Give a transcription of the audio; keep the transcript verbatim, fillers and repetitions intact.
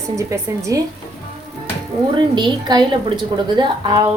பிசைஞ்சு பிசைஞ்சு உருண்டி கையில் பிடிச்சி கொடுக்குது.